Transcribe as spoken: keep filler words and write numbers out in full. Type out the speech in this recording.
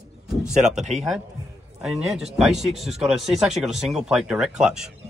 Setup that he had. And yeah, just basics. It's got a, it's actually got a single plate direct clutch.